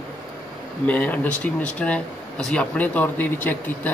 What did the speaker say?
میں انڈسٹری منسٹر ہاں، اسیں اپنے طور تے وی چیک کیتا۔